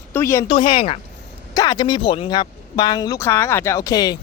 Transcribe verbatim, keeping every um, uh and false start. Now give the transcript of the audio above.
ตู้เย็นตู้แห้งอ่ะ ก็อาจจะมีผลครับ บางลูกค้าอาจจะโอเค